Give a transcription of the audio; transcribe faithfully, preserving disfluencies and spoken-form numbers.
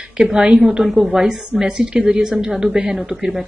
कि भाई हो तो उनको वॉइस मैसेज के ज़रिए समझा दूँ, बहन हो तो फिर मैं।